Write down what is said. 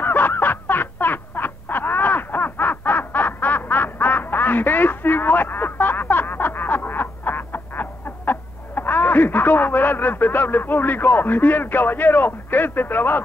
Es igual. Como verá el respetable público y el caballero que este trabajo.